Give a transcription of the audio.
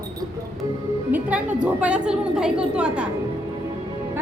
मित्रांनो, झोपायला चल म्हणून घाई करतो आता.